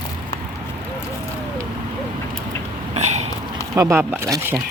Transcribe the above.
Mababa lang siya.